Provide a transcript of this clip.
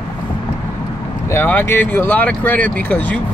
Now, I gave you a lot of credit because you